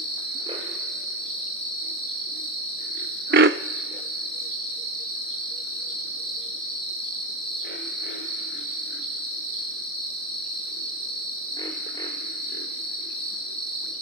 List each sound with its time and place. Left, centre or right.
3.3 s frog: right